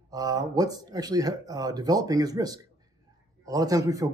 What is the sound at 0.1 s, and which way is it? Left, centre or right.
A man's voice, centre.